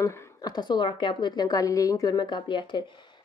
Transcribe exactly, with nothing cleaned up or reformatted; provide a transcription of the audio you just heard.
Atası olaraq qəbul edilən Qalileyin görmə qabiliyyəti.